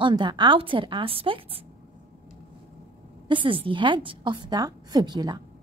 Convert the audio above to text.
On the outer aspect, this is the head of the fibula.